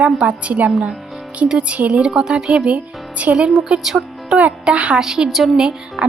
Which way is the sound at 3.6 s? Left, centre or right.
Centre.